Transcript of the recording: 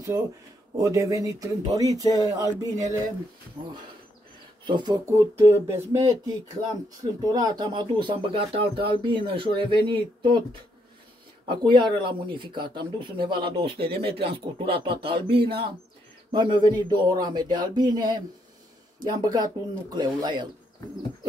O devenit trântorițe, albinele, s-au făcut bezmetic, l-am strânturat, am adus, am băgat altă albină și-au revenit tot. Acum iară l-am unificat, am dus undeva la 200 de metri, am sculpturat toată albina, mai mi-au venit două rame de albine, i-am băgat un nucleu la el.